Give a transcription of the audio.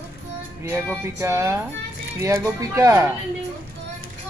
Priya Gopika, Priya Gopika.